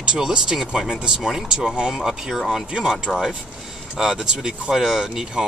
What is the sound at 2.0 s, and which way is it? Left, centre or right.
Speech, centre.